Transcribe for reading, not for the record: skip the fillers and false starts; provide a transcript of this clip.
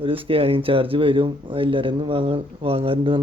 ഒരു scanning charge വരും. എല്ലാവരും വാങ്ങാറുണ്ട്.